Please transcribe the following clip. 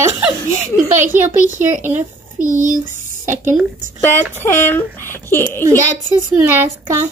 But he'll be here in a few seconds. That's him. That's his mascot.